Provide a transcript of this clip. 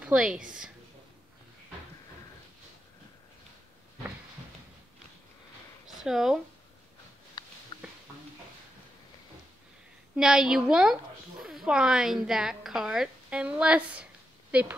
Place. So now you won't find that card unless they put.